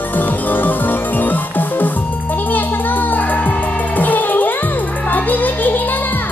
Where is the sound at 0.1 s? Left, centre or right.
Left.